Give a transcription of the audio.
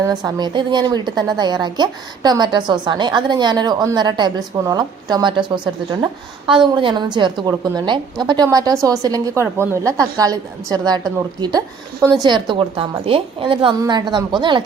സമയത്ത് ഇത് ഞാൻ വീട്ടിൽ തന്നെ തയ്യാറാക്കിയ ടൊമാറ്റോ സോസാണ്. അതിന് ഞാനൊരു 1.5 ടേബിൾ സ്പൂണോളം ടൊമാറ്റോ സോസ് എടുത്തിട്ടുണ്ട്. അതും കൂടെ ഞാനൊന്ന് ചേർത്ത് കൊടുക്കുന്നുണ്ട്. അപ്പോൾ ടൊമാറ്റോ സോസ് ഇല്ലെങ്കിൽ കുഴപ്പമൊന്നുമില്ല, തക്കാളി ചെറുതായിട്ട് നുറുക്കിയിട്ട് ഒന്ന് ചേർത്ത് കൊടുത്താൽ മതി. എന്നിട്ട് നന്നായിട്ട് നമുക്കൊന്ന് ഇളക്കി.